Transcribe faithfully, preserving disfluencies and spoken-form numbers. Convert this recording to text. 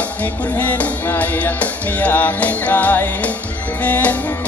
ให้คุณเห็นใคร ไม่อยากให้ใคร เห็น